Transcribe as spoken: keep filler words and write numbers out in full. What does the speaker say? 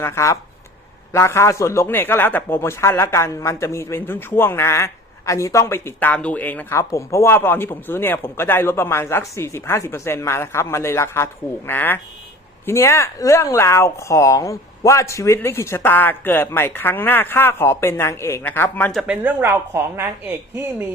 นะครับ ราคาส่วนลดเนี่ยก็แล้วแต่โปรโมชั่นแล้วกัน มันจะมีเป็นช่วงๆนะ อันนี้ต้องไปติดตามดูเองนะครับผมเพราะว่าตอนที่ผมซื้อเนี่ยผมก็ได้ลดประมาณสัก สี่สิบ-ห้าสิบเปอร์เซ็นต์มานะครับ มันเลยราคาถูกนะ ทีเนี้ยเรื่องราวของว่าชีวิตลิขิตชะตาเกิดใหม่ครั้งหน้าข้าขอเป็นนางเอกนะครับ มันจะเป็นเรื่องราวของนางเอกที่มี